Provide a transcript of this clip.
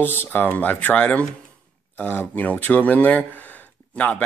I've tried them, you know, two of them in there. Not bad.